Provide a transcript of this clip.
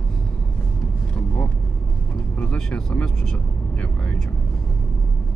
To było? Panie prezesie, SMS przyszedł. Nie wejdzie.